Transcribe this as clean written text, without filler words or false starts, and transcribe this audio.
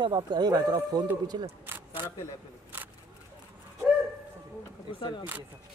अब आपका अरे भाई थोड़ा फोन तो पीछे ले। सर आपके लेफ्ट में।